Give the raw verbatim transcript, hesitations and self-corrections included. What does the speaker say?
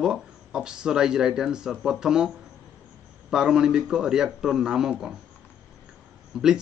Apsara is right answer. ପ୍ରଥମ ପାରମାଣବିକ reactor ନାମ କ'ଣ? ବ୍ଲିଚ୍।